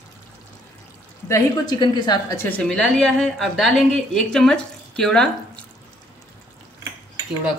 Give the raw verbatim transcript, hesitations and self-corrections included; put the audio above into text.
दही को चिकन के साथ अच्छे से मिला लिया है। अब डालेंगे एक चम्मच केवड़ा। केवड़ा।